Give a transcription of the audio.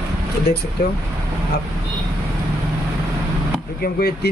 तो देख सकते हो आप, क्योंकि हमको ये 3।